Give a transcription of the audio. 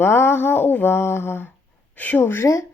Увага, увага! Що вже?